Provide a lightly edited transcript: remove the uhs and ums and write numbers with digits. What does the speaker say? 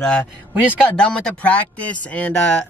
We just got done with the practice, and